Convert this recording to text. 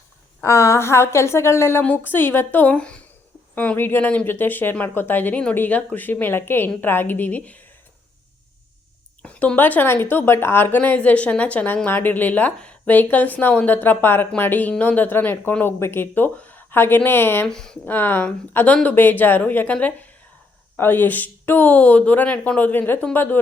ಆ ಕೆಲಸಗಳನ್ನೆಲ್ಲ ಮುಗಿಸಿ ಇವತ್ತು ವೀಡಿಯೋನ ನಿಮ್ಮ ಜೊತೆ ಶೇರ್ ಮಾಡ್ಕೋತಾ ಇದ್ದೀನಿ. ನೋಡಿ, ಈಗ ಕೃಷಿ ಮೇಳಕ್ಕೆ ಎಂಟ್ರ್ ಆಗಿದ್ದೀವಿ. ತುಂಬ ಚೆನ್ನಾಗಿತ್ತು, ಬಟ್ ಆರ್ಗನೈಸೇಷನ್ನ ಚೆನ್ನಾಗಿ ಮಾಡಿರಲಿಲ್ಲ. ವೆಹಿಕಲ್ಸ್ನ ಒಂದು ಹತ್ರ ಪಾರ್ಕ್ ಮಾಡಿ ಇನ್ನೊಂದು ಹತ್ರ ನಡ್ಕೊಂಡು ಹೋಗಬೇಕಿತ್ತು. ಹಾಗೆಯೇ ಅದೊಂದು ಬೇಜಾರು, ಯಾಕಂದರೆ ಎಷ್ಟು ದೂರ ನಡ್ಕೊಂಡು ಹೋದ್ವಿ ಅಂದರೆ ತುಂಬ ದೂರ.